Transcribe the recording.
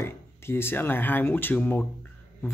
thì sẽ là 2 mũ trừ 1.